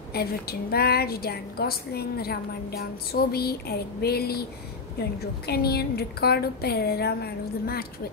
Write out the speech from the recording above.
Everton badge, Dan Gosling, Ramadan Sobhi, Eric Bailly, Jonjoe Kenny and Ricardo Pereira man of the match with